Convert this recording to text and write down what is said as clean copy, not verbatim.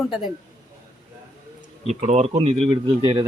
ఉంటుందండి. ఇప్పటి వరకు నిధులు విడుదల చేయలేదు.